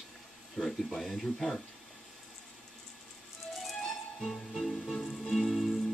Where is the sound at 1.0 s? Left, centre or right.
Centre.